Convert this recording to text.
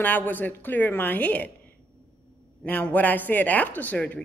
I wasn't clear in my head. Now, what I said after surgery.